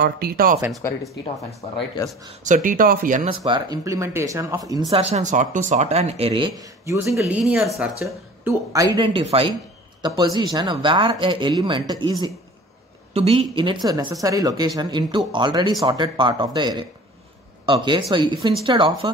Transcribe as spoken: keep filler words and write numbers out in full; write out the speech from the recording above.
Or theta of n square, it is theta of n square, right? Yes. So theta of n square implementation of insertion sort to sort an array using a linear search to identify the position where a element is to be in its necessary location into already sorted part of the array. Okay, so if instead of